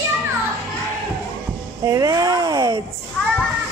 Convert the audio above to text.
Evet.